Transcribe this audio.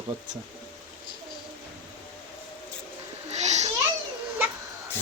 করছে।